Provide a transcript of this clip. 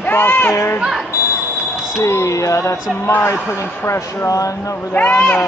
Ball cleared. Let's see, that's Amari putting pressure on over there on the